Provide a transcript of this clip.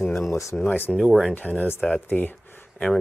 Them with some nice newer antennas that the